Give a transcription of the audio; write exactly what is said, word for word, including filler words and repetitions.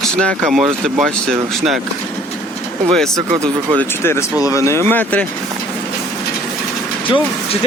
Шнека, можете бачити, шнек високо, тут виходить чотири з половиною метри. Чув?